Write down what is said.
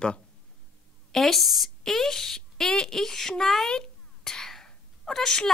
Ess ich, eh ich schneid, oder